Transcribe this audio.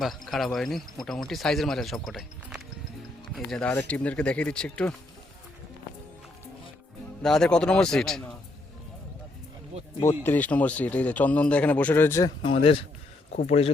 বাহ, খারাপ হয়নি, মোটামুটি সাইজের মাছ আছে সব কটাই। এই যে দাদাদের টিমদেরকে দেখিয়ে দিচ্ছি একটু। দাদাদের কত নম্বর সিট? 32 নম্বর সিট। এই যে চন্দন দা এখানে বসে রয়েছে, আমাদের খুব পরিচিত।